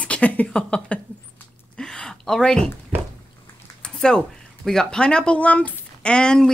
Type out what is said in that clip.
Chaos. Alrighty. So we got pineapple lumps and we